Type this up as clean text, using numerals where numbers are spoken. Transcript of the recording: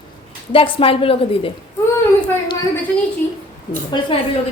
দেখ, স্মাইল পেলে ওকে দিয়ে দে। আমি বেছে নিয়েছি, বলে স্মাইল।